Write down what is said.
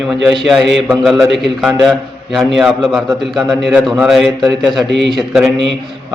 म्हणजे अशी आहे, बंगालला देखील कांदा ह्या आपला भारतातील कांदा निर्यात होणार आहे, तरी त्यासाठी शेतकऱ्यांनी.